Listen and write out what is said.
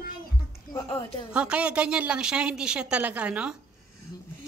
Oo, Oh, kaya ganyan lang siya, hindi siya talaga ano?